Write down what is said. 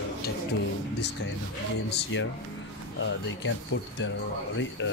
Take to this kind of games here. They can put their